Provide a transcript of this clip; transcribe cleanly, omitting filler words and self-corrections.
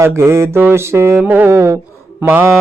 दोष मो।